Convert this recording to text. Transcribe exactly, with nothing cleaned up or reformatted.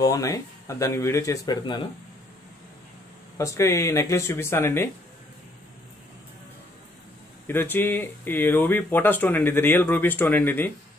బాగున్నాయి, దానికి వీడియో చేసి పెడుతున్నాను. ఫస్ట్గా ఈ నెక్లెస్ చూపిస్తానండి. ఇది వచ్చి ఈ రూబీ పోటా స్టోన్ అండి. ఇది real ruby stone అండి. ఇది.